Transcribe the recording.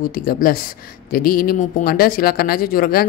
Jadi ini mumpung ada, silakan aja juragan.